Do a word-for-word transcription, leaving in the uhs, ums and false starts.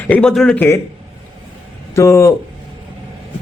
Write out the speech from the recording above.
এই ভদ্রলোকের তো।